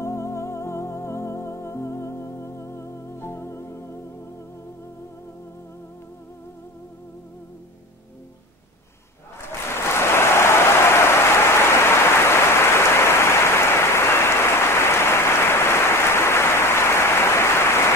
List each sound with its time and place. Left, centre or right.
0.0 s music: left
9.8 s applause: left